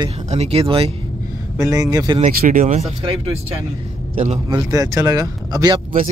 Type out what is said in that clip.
अनिकेत भाई, मिलेंगे फिर नेक्स्ट वीडियो में। Subscribe to इस चैनल। चलो मिलते हैं, अच्छा लगा। अभी आप वैसे।